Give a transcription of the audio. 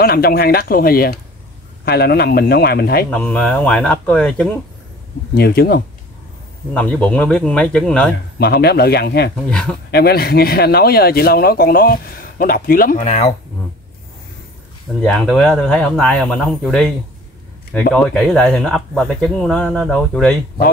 Nó nằm trong hang đất luôn hay gì? Hay là nó nằm mình ở ngoài mình thấy? Nằm ở ngoài nó ấp có trứng. Nhiều trứng không? Nó nằm dưới bụng nó biết mấy trứng nữa. Mà không dám lại gần ha. Không dám. Em nghe anh nói, chị Loan nói con đó nó độc dữ lắm. Hồi nào? Ừ. Bên vàng tôi á, tôi thấy hôm nay mà nó không chịu đi. Thì coi kỹ lại thì nó ấp ba cái trứng của nó đâu chịu đi.